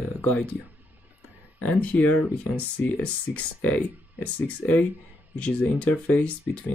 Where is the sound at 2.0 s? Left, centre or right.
Left.